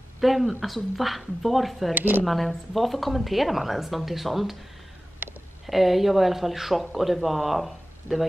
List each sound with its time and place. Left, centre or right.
0.2 s speech: centre
2.0 s speech: right
2.2 s speech: centre
5.7 s speech: centre